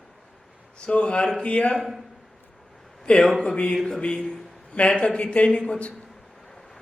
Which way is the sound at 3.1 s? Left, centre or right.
Left.